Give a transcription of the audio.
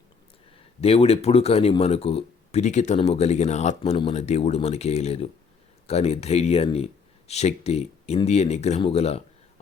దేవుడెప్పుడు కానీ మనకు పిరికితనము కలిగిన ఆత్మను మన దేవుడు మనకేయలేదు. కానీ ధైర్యాన్ని, శక్తి, ఇంద్రియ నిగ్రహము గల.